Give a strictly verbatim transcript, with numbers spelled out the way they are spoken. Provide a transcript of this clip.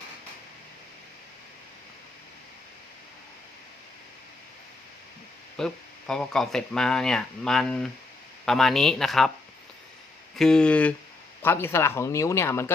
ปึ๊บพอประกอบเสร็จมาเนี่ยมันประมาณนี้นะครับ คือความอิสระของนิ้วเนี่ยมันก็